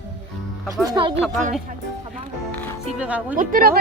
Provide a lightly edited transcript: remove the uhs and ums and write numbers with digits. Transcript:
가방에 집에 가고 싶어? 못 들어가.